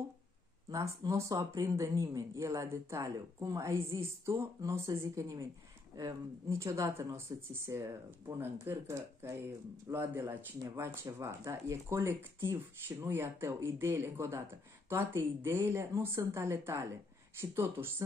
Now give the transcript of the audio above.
Nu o să o aprindă nimeni, e la detaliu. Cum ai zis tu, nu o să zică nimeni. Niciodată nu o să ți se pună în cârcă că ai luat de la cineva ceva, da? E colectiv și nu e a tău. Ideile, încă o dată, toate ideile nu sunt ale tale și totuși sunt.